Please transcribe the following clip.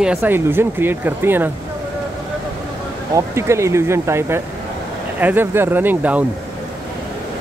ऐसा illusion create करती है ना, optical illusion type है, as if they are running down.